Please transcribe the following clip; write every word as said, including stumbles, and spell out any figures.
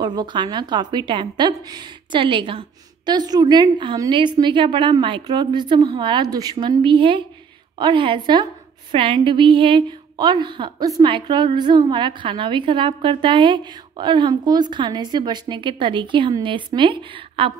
और वो खाना काफ़ी टाइम तक चलेगा। तो स्टूडेंट, हमने इसमें क्या पढ़ा, माइक्रो ऑर्गेनिज्म हमारा दुश्मन भी है और as a friend भी है, और उस माइक्रो ऑर्गेनिज्म हमारा खाना भी ख़राब करता है और हमको उस खाने से बचने के तरीके हमने इसमें आपको।